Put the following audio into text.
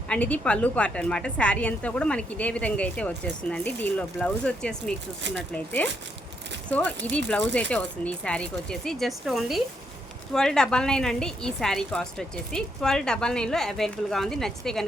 And ఇది పళ్ళు part అనమాట. శారీ అంతా కూడా మనకి ఇదే విధంగా అయితే వచ్చేస్తుందండి. దీనిలో బ్లౌజ్ వచ్చేసి మీకు చూసుకున్నట్లయితే, సో ఇది బ్లౌజ్ అయితే వస్తుంది. ఈ శారీకి వచ్చేసి జస్ట్ ఓన్లీ 1299 అండి. ఈ శారీ కాస్ట్ వచ్చేసి 1299లో అవైలబుల్గా ఉంది. నచ్చితే కనుక.